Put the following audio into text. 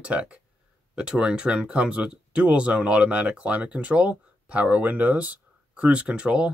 The Touring trim comes with dual zone automatic climate control, power windows, cruise control,